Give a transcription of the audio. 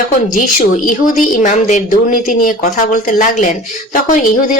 যখন যিশু ইহুদি ইমামদের দুর্নীতি নিয়ে কথা বলতে লাগলেন, তখন ইহুদিরা